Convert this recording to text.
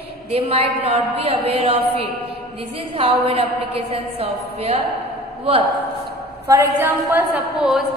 They might not be aware of it. This is how an application software works. For example, suppose